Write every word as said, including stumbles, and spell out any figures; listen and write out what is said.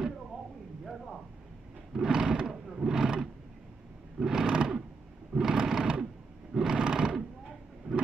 这个王慧杰是吧？是。